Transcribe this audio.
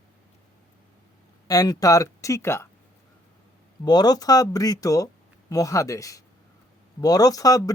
Antarctica বরফাবৃত মহাদেশ।